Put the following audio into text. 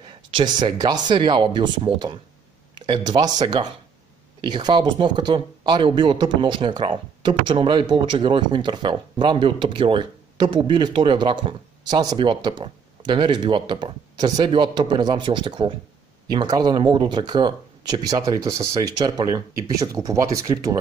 Че сега сериала бил смотан. Едва сега. И каква е обосновката? Ария убила тъпо нощния крал. Тъпо, че не умрели повече герои в Уинтерфел. Бран бил тъп герой. Тъпо убили втория дракон. Санса била тъпа. Денерис била тъпа. Церсей била тъпа и не знам си още какво. И макар да не мога да отрека, че писателите са се изчерпали и пишат глуповати скриптове,